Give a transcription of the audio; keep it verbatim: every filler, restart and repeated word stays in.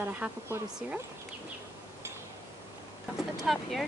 About a half a quart of syrup. Off the top here.